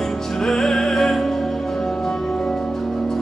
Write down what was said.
Vincere.